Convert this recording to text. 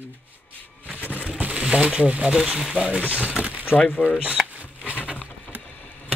A bunch of other supplies, drivers.